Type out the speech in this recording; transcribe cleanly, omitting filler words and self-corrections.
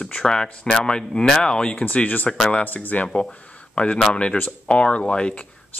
Subtract. Now you can see, just like my last example, my denominators are like.